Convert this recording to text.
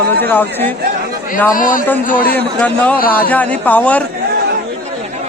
गावची नामवंत जोडी आहे मित्रांनो, राजा आणि पावर.